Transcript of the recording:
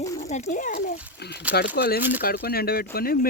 కడుక్కోవాలి, ఏముంది, కడుక్కొని ఎండబెట్టుకొని.